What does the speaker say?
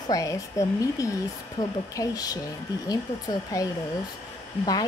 Contrast the immediate publication, the Emancipators by.